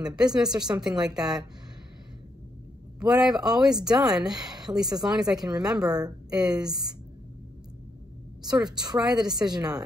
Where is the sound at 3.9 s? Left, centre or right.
Centre.